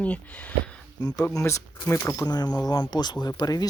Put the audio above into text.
Ми пропонуємо вам послуги перевізника.